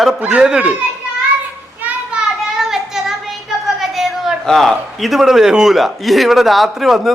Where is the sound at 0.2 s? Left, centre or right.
Centre.